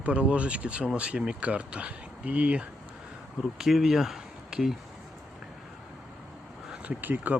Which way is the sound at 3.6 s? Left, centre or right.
Centre.